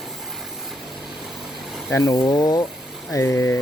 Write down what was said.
แต่หนู ไอ